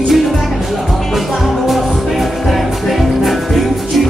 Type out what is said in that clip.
To the back of the slide.